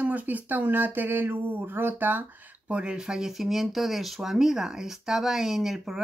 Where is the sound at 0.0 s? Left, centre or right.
Right.